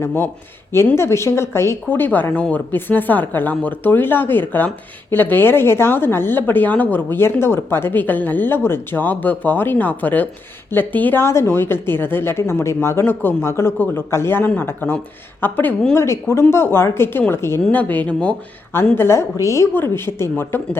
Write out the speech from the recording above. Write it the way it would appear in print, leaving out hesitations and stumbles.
வேணுமோ, எந்த விஷயங்கள் கைகூடி வரணும், ஒரு பிஸ்னஸாக இருக்கலாம், ஒரு தொழிலாக இருக்கலாம், இல்லை வேறு ஏதாவது நல்லபடியான ஒரு உயர்ந்த ஒரு பதவிகள், நல்ல ஒரு job, foreign offer, இல்லை தீராத நோய்கள் தீரது, இல்லாட்டி நம்முடைய மகனுக்கோ மகளுக்கோ ஒரு கல்யாணம் நடக்கணும், அப்படி உங்களுடைய குடும்ப வாழ்க்கைக்கு உங்களுக்கு என்ன வேணுமோ அதில் ஒரே ஒரு விஷயத்தை மட்டும் இந்த